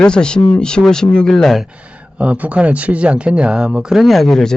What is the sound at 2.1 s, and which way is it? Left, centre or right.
Speech, right.